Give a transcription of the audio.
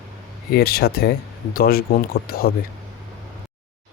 এর সাথে 10 গুণ করতে হবে।